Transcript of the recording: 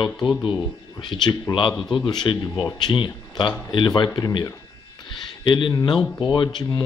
Todo reticulado, todo cheio de voltinha, tá? Ele vai primeiro. Ele não pode.